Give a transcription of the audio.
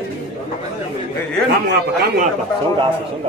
Kamu hapa, kamu hapa. Songa hapo, songa.